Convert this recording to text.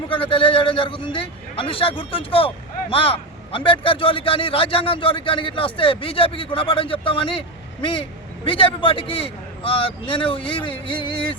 ముఖంగా తెలియజేయడం జరుగుతుంది. అమిత్ షా గుర్తుంచుకో, మా అంబేద్కర్ జోలికి కానీ రాజ్యాంగం జోలికి కానీ ఇట్లా వస్తే బీజేపీకి గుణపాఠం చెప్తామని మీ బీజేపీ పార్టీకి నేను ఈ ఈ